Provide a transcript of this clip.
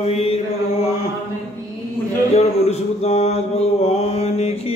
वीर भगवान की जय, मुनि सुखदास भगवान की।